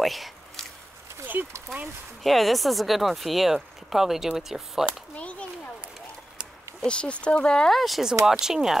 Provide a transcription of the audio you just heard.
She climbs. Here, this is a good one for you. You could probably do with your foot. Megan's over there. Is she still there? She's watching us.